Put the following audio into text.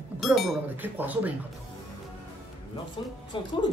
グラブの中で結構遊べへんかった。なんかその取る。